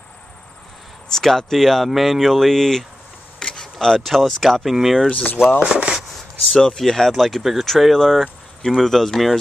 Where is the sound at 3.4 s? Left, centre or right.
Left.